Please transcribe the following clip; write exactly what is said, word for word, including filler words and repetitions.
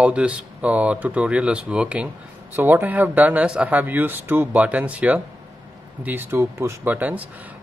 How this uh, tutorial is working. So what I have done is I have used two buttons here, these two push buttons.